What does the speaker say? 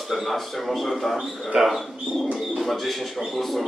14 może, tak? Tak. Ma 10 konkursów.